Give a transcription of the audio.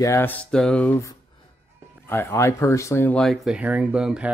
Gas stove. I personally like the herringbone pattern.